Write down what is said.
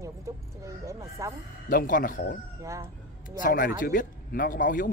Nhụng chút đi để mà sống. Đông con là khổ. Dạ. Sau này thì chưa biết nó có báo hiếu.